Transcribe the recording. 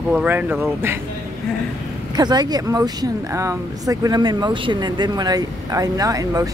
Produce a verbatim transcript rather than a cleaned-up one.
Around a little bit. Because I get motion, um, it's like when I'm in motion and then when I, I'm not in motion.